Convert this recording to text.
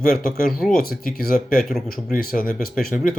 Відверто кажу, це тільки за 5 років, що бриюся небезпечно бритвою.